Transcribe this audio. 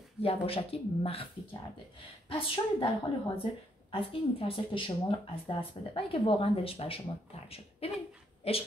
یواشکی مخفی کرده. پس شاید در حال حاضر از این می‌ترسه که شما رو از دست بده و اینکه واقعا دلش برای شما تنگ شده. ببین، عشق.